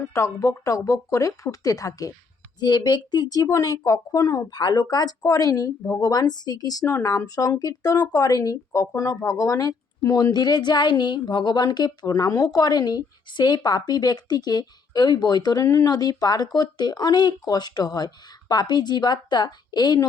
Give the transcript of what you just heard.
টকবক টকবক করে ফুটতে থাকে। যে ব্যক্তির জীবনে কখনো ভালো কাজ করেনি, ভগবান শ্রীকৃষ্ণ নাম সংকীর্তনও করেনি, কখনো ভগবানের মন্দিরে যায়নি, ভগবানকে প্রণামও করেনি, সেই পাপী ব্যক্তিকে ওই বৈতরণী নদী পার করতে অনেক কষ্ট হয়। পাপী জীবাত্মা এই।